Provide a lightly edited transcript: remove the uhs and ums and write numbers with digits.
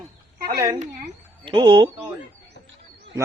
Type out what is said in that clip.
Alin? Oo.